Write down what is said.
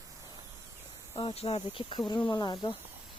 Ağaçlardaki kıvrılmalarda.